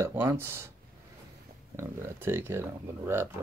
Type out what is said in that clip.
At once. I'm going to take it, I'm going to wrap it.